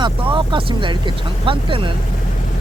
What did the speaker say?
똑같습니다. 이렇게 장판대는.